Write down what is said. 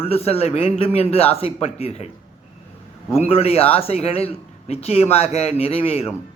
கொண்டு செல்ல வேண்டும் என்று ஆசைப்பட்டீர்கள். உங்களுடைய ஆசைகளில் நிச்சயமாக நிறைவேறும்.